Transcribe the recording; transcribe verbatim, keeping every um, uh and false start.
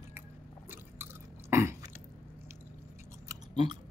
Hmm.